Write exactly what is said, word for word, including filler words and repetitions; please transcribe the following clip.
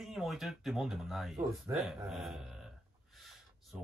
にも置いてるってもんでもないですね。そうですね。えー。そう。